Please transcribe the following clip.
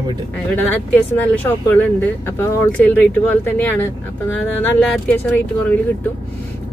ഇവിടെ അത്യാവശ്യം നല്ല ഷോപ്പുകളുണ്ട്. അപ്പൊ ഹോൾസെയിൽ റേറ്റ് പോലെ തന്നെയാണ്. അപ്പൊ നല്ല അത്യാവശ്യം റേറ്റ് കുറവിൽ കിട്ടും.